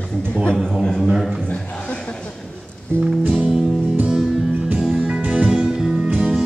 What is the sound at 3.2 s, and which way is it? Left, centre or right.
Music, right.